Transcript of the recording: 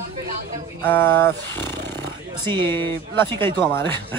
Sì, la fica di tua madre.